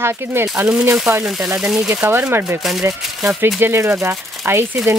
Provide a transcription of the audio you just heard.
ಹಾಕಿದ ಮೇಲೆ aluminium foil ಉಂಟಲ್ಲ, ಅದನ್ನ ಹೀಗೆ ಕವರ್ ಮಾಡಬೇಕು. ಅಂದ್ರೆ ನಾವು ಫ್ರಿಜ್ಜಲ್ಲಿ ಇಡುವಾಗ ಐಸಿದ.